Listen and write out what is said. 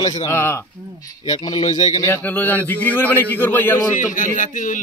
ইয়াক মানে লৈ যায় কেনে? ইয়াক লৈ যায় বিক্ৰী কৰিব নে কি কৰিব ইয়াৰ মনত।